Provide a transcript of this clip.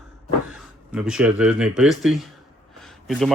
Вибачаю, зарядний пристрій від.